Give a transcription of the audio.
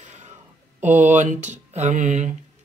Und